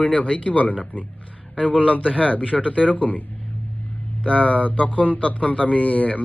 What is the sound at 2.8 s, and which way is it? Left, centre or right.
A man's voice, left.